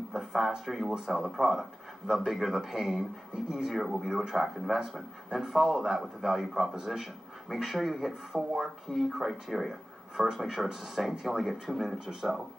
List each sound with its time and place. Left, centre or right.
0.1 s a sound: centre
0.7 s speech: centre
10.1 s speech: centre
10.4 s speech: centre